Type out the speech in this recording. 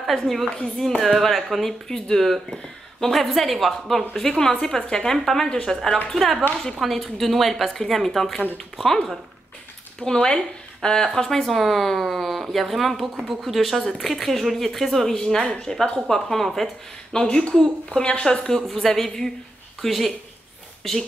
Niveau cuisine, voilà, qu'on ait plus de... Bon bref, vous allez voir. Bon, je vais commencer parce qu'il y a quand même pas mal de choses. Alors tout d'abord, je vais prendre des trucs de Noël parce que Liam est en train de tout prendre. Pour Noël, franchement, il y a vraiment beaucoup, beaucoup de choses très très jolies et très originales. Je savais pas trop quoi prendre en fait. Donc du coup, première chose que vous avez vu que j'ai